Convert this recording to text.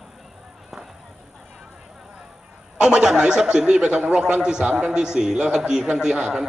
เอามาจากไหนทรัพย์สินที่จะไปทำอุมเราะห์ครั้งที่3ครั้งที่4แล้วฮัจญีครั้งที่5ครั้ง